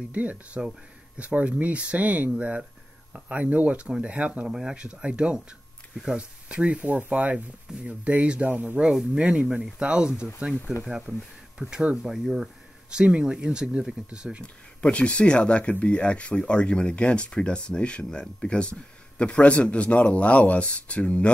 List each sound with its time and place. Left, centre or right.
0.1 s speech: right
8.8 s speech: centre
14.4 s speech: left